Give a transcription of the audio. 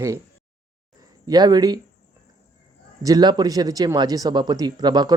यावेळी जिल्हा परिषदेचे माजी सभापती प्रभाकर.